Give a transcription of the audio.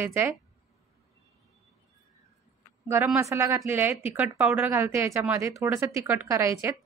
आहे. गरम मसाला घातलेला आहे, तिखट पावडर घालते याच्यामध्ये, थोडंसं तिखट करायचे.